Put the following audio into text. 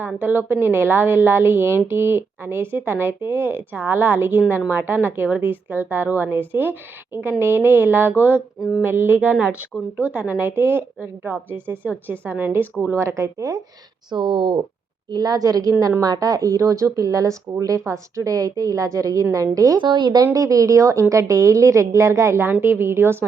అంతలోపు నేను ఎలా వెళ్ళాలి ఏంటి అనేసి తనైతే చాలా అలిగిందనమాట, నాకు ఎవరు తీసుకెళ్తారు అనేసి. ఇంకా నేనే ఎలాగో మెల్లిగా నడుచుకుంటూ తననైతే డ్రాప్ చేసేసి వచ్చేసానండి స్కూల్ వరకు అయితే. సో ఇలా జరిగిందనమాట ఈరోజు పిల్లల school day first day అయితే ఇలా జరిగిందండి. సో ఇదండి వీడియో. ఇంకా డైలీ రెగ్యులర్గా ఇలాంటి వీడియోస్.